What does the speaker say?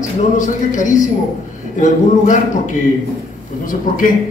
Si no, nos salga carísimo en algún lugar porque, pues no sé por qué.